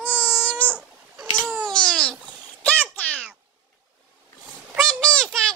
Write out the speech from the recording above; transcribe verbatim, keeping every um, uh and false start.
Coco! Quit being so